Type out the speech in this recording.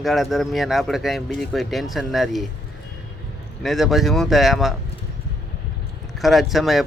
ગાળા દરમિયાન આપણે કાંઈ બીજી કોઈ ટેન્શન ના રહીએ, નહીં તો પછી શું થાય, આમાં ખરા જ સમયે.